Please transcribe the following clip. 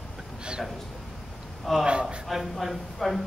Like I just did. I'm